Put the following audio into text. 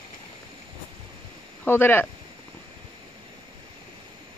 Hold it up.